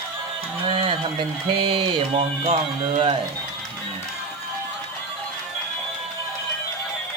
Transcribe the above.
แม่ทำเป็นเท่มองกล้องด้วย